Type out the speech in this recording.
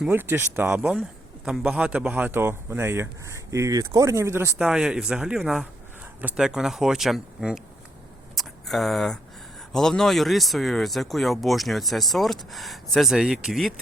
Мультиштабом. Там багато-багато в неї і від корня відростає, і взагалі вона росте, як вона хоче. Головною рисою, за яку я обожнюю цей сорт, це за її квіти.